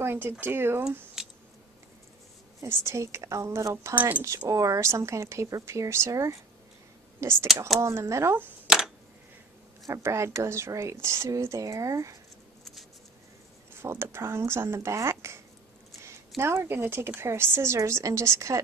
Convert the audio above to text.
Going to do is take a little punch or some kind of paper piercer, just stick a hole in the middle. Our brad goes right through there. Fold the prongs on the back. Now we're going to take a pair of scissors and just cut